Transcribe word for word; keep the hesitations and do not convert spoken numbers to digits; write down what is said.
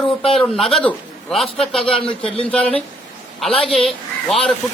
రూపాయలు నగదు రాష్ట్ర ఖజానాను చెల్లించాలని, అలాగే వారి.